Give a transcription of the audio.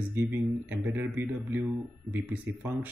Is giving embedded BW, BPC function.